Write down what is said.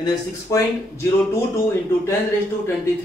એને 6.022 into 10 raised to 23.